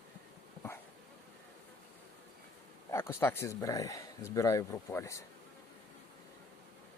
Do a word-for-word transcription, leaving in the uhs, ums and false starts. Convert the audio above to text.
О. Якось так сі збираю, збираю прополіс.